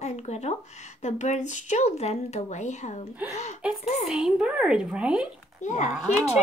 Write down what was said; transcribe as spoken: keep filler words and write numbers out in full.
And Gretel, the birds showed them the way home. It's the same bird, right? Yeah, wow. Here too.